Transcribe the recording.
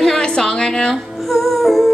Hear my song right now?